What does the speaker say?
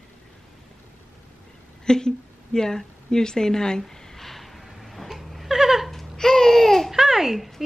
Yeah, you're saying hi. Hi.